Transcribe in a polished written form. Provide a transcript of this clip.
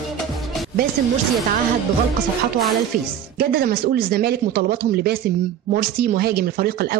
باسم مرسي يتعهد بغلق صفحته على الفيس. جدد مسؤول الزمالك مطالبتهم لباسم مرسي مهاجم الفريق الأول.